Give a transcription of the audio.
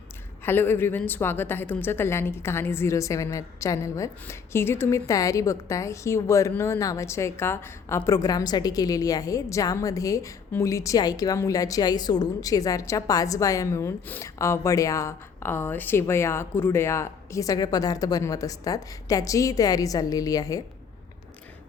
Hello everyone, स्वागत आहे तुमचं कल्याणी की कहाणी 07 चॅनलवर. ही जी तुम्ही तयारी बघताय ही वर्ण नावाच्या एका प्रोग्रामसाठी केलेली आहे, ज्यामध्ये मुलीची आई किंवा मुलाची आई सोडून शेजारच्या 5 बाया मिळून वड्या, शेवया, कुरडया हे सगळे पदार्थ बनवत असतात. त्याचीही तयारी चाललेली आहे.